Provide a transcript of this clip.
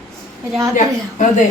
രാത്രി. അതെ.